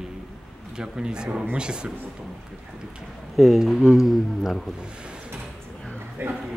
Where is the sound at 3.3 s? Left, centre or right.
Centre.